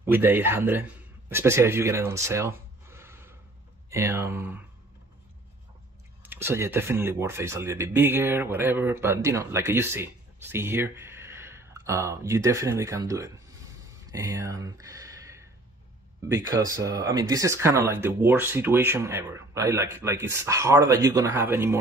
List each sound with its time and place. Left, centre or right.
0.0 s a man's voice: centre
6.2 s speech: centre
13.8 s a sound: centre
16.3 s speech: centre